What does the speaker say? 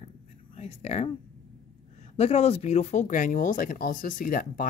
Minimize there. Look at all those beautiful granules. I can also see that